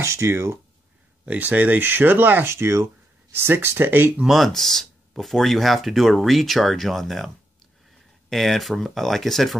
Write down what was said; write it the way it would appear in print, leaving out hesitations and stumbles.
You, they say they should last you 6 to 8 months before you have to do a recharge on them. And from, like I said, for